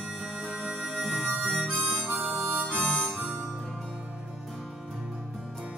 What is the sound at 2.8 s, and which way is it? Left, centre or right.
Harmonica, centre.